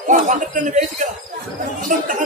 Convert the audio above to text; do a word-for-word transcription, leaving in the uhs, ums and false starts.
ஒன்றரை டன் வெயிட்டுக்கிறா.